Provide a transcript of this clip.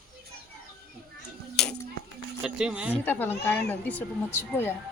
సీతాఫలం కాయండి తీసుకు మర్చిపోయా.